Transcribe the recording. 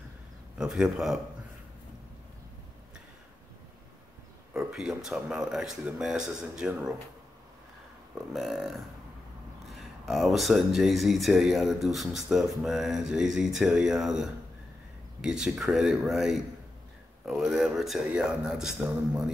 Of hip-hop. Or P, I'm talking about actually the masses in general. But man, all of a sudden Jay-Z tell y'all to do some stuff, man. Jay-Z tell y'all to get your credit right or whatever. Tell y'all not to steal the money.